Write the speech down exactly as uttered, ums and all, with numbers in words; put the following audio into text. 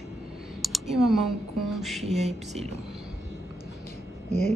E mamão com chia e psyllium. E é